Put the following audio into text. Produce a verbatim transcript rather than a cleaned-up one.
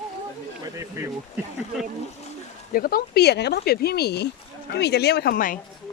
ไม่ได้ feel เดี๋ยวก็ต้องเปียกไงก็ต้องเปียกพี่หมี พี่หมีจะเรียกไปทำไม